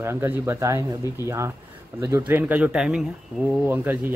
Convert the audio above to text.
Uncle जी बताए हैं अभी कि यहाँ मतलब जो ट्रेन का जो टाइमिंग है वो अंकल जी।